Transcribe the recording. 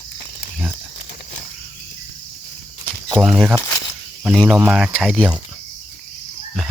นี่ฮะ เก็บกองเลยครับ วันนี้เรามาใช้เดี่ยว